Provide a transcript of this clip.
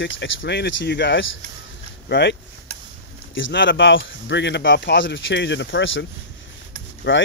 Explain it to you guys, right? It's not about bringing about positive change in a person, right?